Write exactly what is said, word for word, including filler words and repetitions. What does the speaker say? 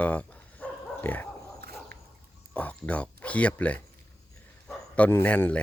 เนี่ยออกดอกเพียบเลย ต้นแน่นเลย